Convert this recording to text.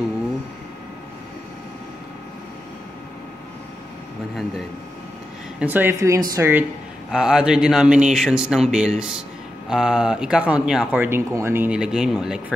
2, 100. And so if you insert other denominations ng bills, ika-count niya according kung ano yung nilagay mo. Like for